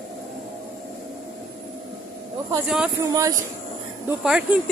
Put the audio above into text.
Eu vou fazer uma filmagem do parque inteiro.